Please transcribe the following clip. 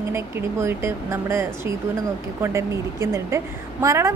ഇങ്ങനെ കിളി പോയിട്ട് നമ്മുടെ ശ്രീതുവിനെ നോക്കിക്കൊണ്ട് തന്നെ ഇരിക്കുന്നുണ്ട്. മരണം.